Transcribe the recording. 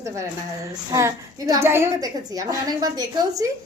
পারে না। হ্যাঁ, কিন্তু আমি যাই হোক। দেখেছি, আমি অনেকবার দেখেওছি।